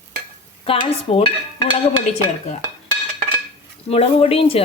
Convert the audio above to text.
1/4 spoon മുളക് പൊടി ചേർക്കുക. മുളക് പൊടിയും.